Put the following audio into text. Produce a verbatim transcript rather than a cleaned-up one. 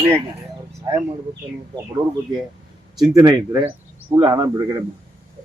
ಹಾನಿಯಾಗಿದೆ, ಅವ್ರಿಗೆ ಸಹಾಯ ಮಾಡಬೇಕು ಅನ್ನುವಂಥ ಬಡವ್ರ ಬಗ್ಗೆ ಚಿಂತನೆ ಇದ್ದರೆ ಕೂಡಲೇ ಹಣ ಬಿಡುಗಡೆ ಮಾಡಿ.